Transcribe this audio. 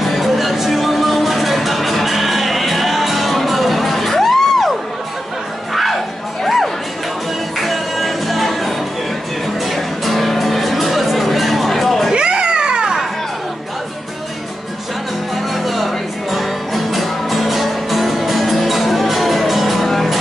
Without you, I'm a one track mind. Yeah! Two of us are really one. Gods are really trying to find our love.